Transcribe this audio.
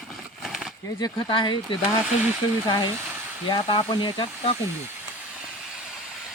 हे जे खत आहे ते 10-26-26 आहे. हे आता आपण याच्यात टाकून घेऊ.